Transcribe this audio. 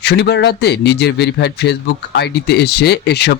শনিবার রাতে নিজের ভেরিফাইড ফেসবুক আইডিতে এসে এসব